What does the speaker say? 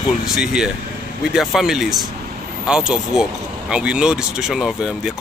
People you see here with their families out of work, and we know the situation of the.